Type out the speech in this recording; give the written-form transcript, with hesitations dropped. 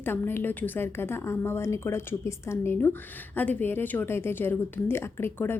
తమ్నైల్లో చూశారు కదా, ఆ అమ్మవారిని కూడా చూపిస్తాను నేను. అది వేరే చోట అయితే జరుగుతుంది, అక్కడికి కూడా.